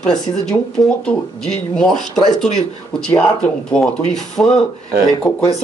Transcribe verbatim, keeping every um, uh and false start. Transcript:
Precisa de um ponto de mostrar esse turismo. O teatro é um ponto, o IPHAN, é. É, com essa